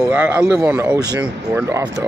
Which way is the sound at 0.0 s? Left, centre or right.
Centre.